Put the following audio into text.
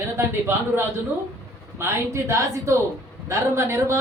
వినతండ్రి పాండురాజును మా ఇంటి దాసితో ధర్మ నిర్మా.